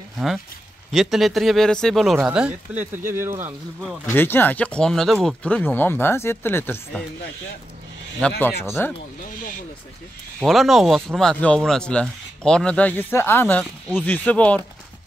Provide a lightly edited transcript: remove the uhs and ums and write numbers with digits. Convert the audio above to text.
Ha? 7 litrga bersak bo'laveradi. 7 litrga beraveramiz, любой odam. Lekin aka, qonida bo'lib turib yomon emas 7 litr sutdan. Endi aka, Gap ochig'ida. Xudo xohlasa aka. Bola novvos, hurmatli obunachilar. Qornidagisi aniq, o'zisi bor.